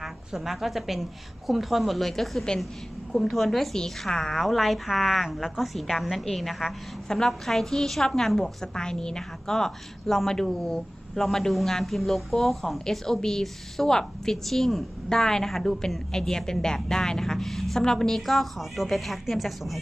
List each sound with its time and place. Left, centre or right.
0.0 s a woman's voice: centre